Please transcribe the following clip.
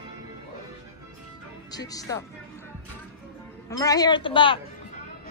Cheap stuff. I'm right here at the back.